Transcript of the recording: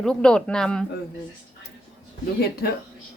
ลูกโดดนำ เออ ดูเห็ดเถอะ